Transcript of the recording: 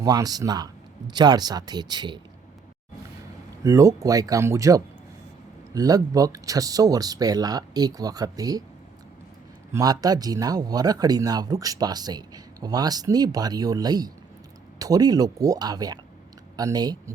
વાંસના ઝાડ સાથે છે. લોકવાયકા મુજબ લગભગ 600 વર્ષ પહેલાં એક વખતે માતાજીના વરખડીના વૃક્ષ પાસે વાંસની ભારીઓ લઈ થોરી લોકો આવ્યા અને.